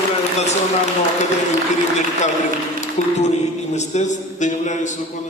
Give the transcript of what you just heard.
Національну академію керівних кадрів культури і мистецтв, де являюсь виконуючим.